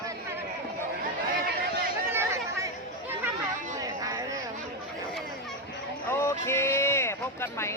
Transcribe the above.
โอเค พบกันใหม่